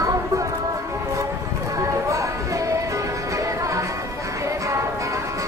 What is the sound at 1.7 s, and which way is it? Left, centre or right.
Music, right.